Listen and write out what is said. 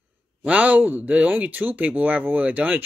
Well, the only two people who ever really done it.